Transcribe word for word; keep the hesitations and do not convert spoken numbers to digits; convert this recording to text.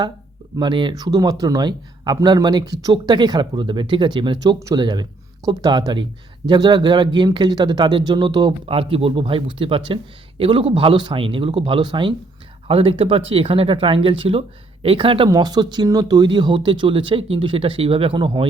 মানে শুধুমাত্র নয়, আপনার মানে কি চোখটাকেই খারাপ করে দেবে, ঠিক আছে, মানে চোখ চলে যাবে খুব তাড়াতাড়ি। যারা যারা যারা গেম খেলছে তাদের তাদের জন্য তো আর কি বলবো ভাই, বুঝতেই পারছেন। এগুলো খুব ভালো সাইন, এগুলো খুব ভালো সাইন। হাতে দেখতে পাচ্ছি এখানে একটা ট্রায়াঙ্গেল ছিল, এইখানে একটা মৎস্য চিহ্ন তৈরি হতে চলেছে, কিন্তু সেটা সেইভাবে এখনও হয়।